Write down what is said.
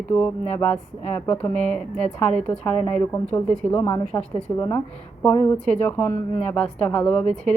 বাস প্রথমে ছাড়ে তো ছাড়ে না, এরকম চলতেছিল, মানুষ আসতেছিল না। পরে হচ্ছে যখন বাসটা ভালোভাবে ছেড়ে।